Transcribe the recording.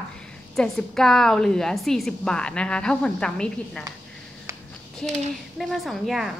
79 เหลือ 40 บาทนะคะ ถ้าฝนจำไม่ผิดนะ โอเค ได้มา2อย่าง